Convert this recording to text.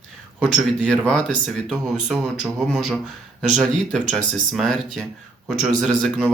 Хочу відірватися від того усього, чого можу жаліти в часі смерті, хочу зрезигнувати.